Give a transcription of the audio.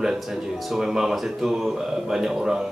Bulan saja. So memang masa tu banyak orang.